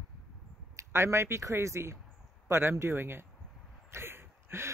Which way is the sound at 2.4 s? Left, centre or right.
Right.